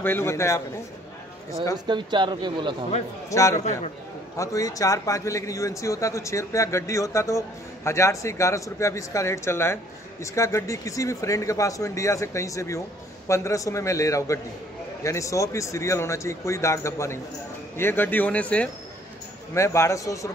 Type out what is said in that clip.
Value बताया आपको इसका? इसका भी 4 रुपये बोला था। 4 रुपया। हाँ, तो ये 4-5 में, लेकिन यूएनसी होता तो 6 रुपया, गड्डी होता तो 1000 से 1100 रुपया भी इसका रेट चल रहा है। इसका गड्डी किसी भी फ्रेंड के पास हो, इंडिया से कहीं से भी हो, 1500 में मैं ले रहा हूँ गड्डी, यानी 100 पीस सीरियल होना चाहिए, कोई दाग धब्बा नहीं। ये गड्डी होने से मैं 1200।